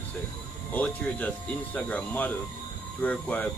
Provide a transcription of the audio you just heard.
Say, outrageous Instagram model twerk while